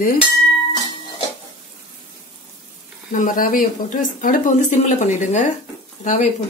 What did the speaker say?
நம்ம ரவையை போட்டு அடுப்பை வந்து சிம்மில் பண்ணிடுங்க. ரவையை போட்டு.